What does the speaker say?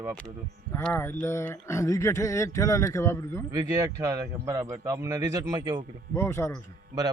વાપર્યું હતું? હા, એટલે વીઘે એક ઠેલા લેખે વાપર્યું હતું. વીઘે એક ઠેલા લેખે, બરાબર. તો અમને રિઝલ્ટમાં કેવું કર્યું? બહુ સારું છે. બરાબર.